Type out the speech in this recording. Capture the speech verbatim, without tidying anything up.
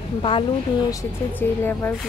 বালু নিয়ে এসেছে যে লেবার।